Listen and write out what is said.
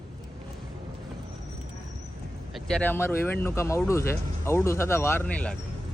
અત્યારે અમારું ઇવેન્ટનું કામ અવડું છે, અવડું થતાં વાર નહીં લાગે.